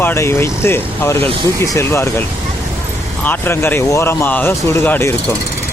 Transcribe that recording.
வைத்து அவர்கள் தூக்கி செல்வார்கள். ஆற்றங்கரை ஓரமாக சுடுகாடு இருக்கும்.